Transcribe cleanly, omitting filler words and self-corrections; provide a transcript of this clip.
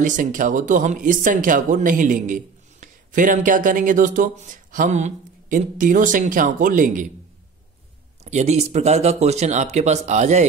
संख्या को, तो हम इस संख्या को नहीं लेंगे। फिर हम क्या करेंगे दोस्तों, हम इन तीनों संख्याओं को लेंगे। यदि इस प्रकार का क्वेश्चन आपके पास आ जाए।